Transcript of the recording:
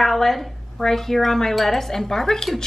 Salad right here on my lettuce and barbecue